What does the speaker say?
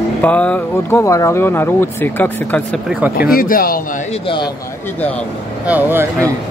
Pa odgovara li ona ruci, kak se kad se prihvati na ruci? Idealna je, idealna je, idealna. Evo, ovaj, vidi.